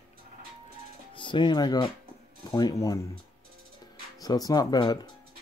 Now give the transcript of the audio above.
Saying I got 0.1. So it's not bad.